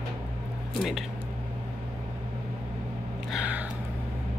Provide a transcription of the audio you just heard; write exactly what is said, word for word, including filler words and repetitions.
Miren.